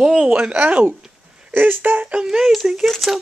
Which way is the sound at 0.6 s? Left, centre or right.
Right.